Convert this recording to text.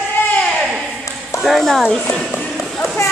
Very nice. Okay.